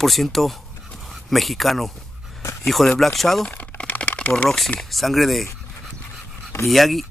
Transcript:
100% mexicano. Hijo de Black Shadow por Roxy, sangre de Miyagi.